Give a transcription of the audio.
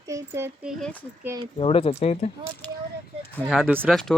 ते इथं ते हे सुके आहेत. एवढंच होतं इथे. हो, ते एवढंच आहे. म्हणजे हा दुसरा स्टोर.